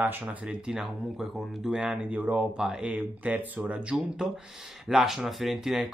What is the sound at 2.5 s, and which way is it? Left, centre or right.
Speech, centre.